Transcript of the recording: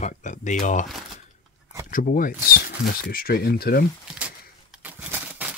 Fact that they are triple whites. Let's get straight into them.